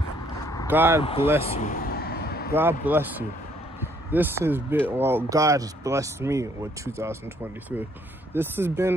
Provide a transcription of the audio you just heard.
God bless you. God bless you. This has been, well, God has blessed me with 2023. This has been